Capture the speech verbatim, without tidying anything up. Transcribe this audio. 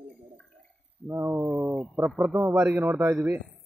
ನಾವು ಪ್ರಪ್ರಥಮ ಬಾರಿಗೆ ನೋಡ್ತಾ ಇದ್ದೀವಿ.